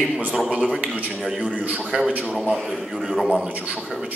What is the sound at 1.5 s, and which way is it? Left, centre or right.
Speech, right.